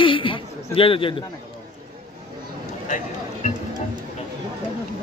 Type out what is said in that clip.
ଦିଅ, ଦିଅ, ଦିଅ।